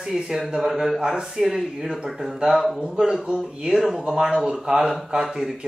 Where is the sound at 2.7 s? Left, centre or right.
Right.